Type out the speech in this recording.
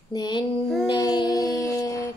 Nene.